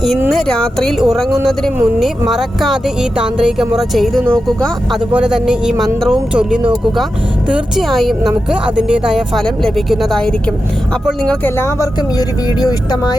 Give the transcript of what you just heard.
ഇന്ന് രാത്രിയിൽ ഉറങ്ങുന്നതിന് മുന്നേ മറക്കാതെ ഈ താന്ത്രിക മുറ ചെയ്തു നോക്കുക. അതുപോലെ തന്നെ ഈ മന്ത്രവും ചൊല്ലി നോക്കുക. തീർച്ചയായും നമുക്ക് അതിന്റേതായ ഫലം ലഭിക്കുന്നതായിരിക്കും. അപ്പോൾ നിങ്ങൾക്ക് എല്ലാവർക്കും ഈ ഒരു വീഡിയോ ഇഷ്ടമായി.